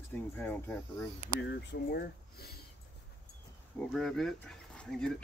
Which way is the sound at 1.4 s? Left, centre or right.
Left.